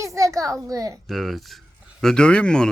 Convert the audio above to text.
Bizde kaldı. Evet. Ben döveyim mi onu?